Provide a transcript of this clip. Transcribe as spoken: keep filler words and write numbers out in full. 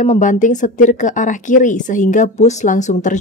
Membanting setir ke arah kiri sehingga bus langsung terjatuh.